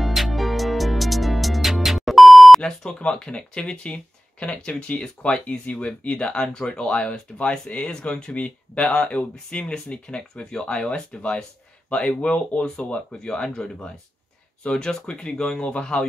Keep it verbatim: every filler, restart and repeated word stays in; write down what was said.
Let's talk about connectivity. Connectivity is quite easy with either Android or iOS device. It is going to be better. It will seamlessly connect with your iOS device, but it will also work with your Android device. So just quickly going over how